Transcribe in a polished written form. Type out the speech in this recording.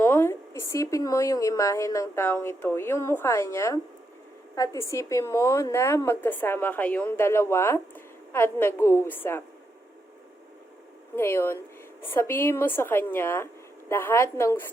Isipin mo yung imahe ng taong ito, yung mukha niya, at isipin mo na magkasama kayong dalawa at nag-uusap. Ngayon, sabihin mo sa kanya lahat ng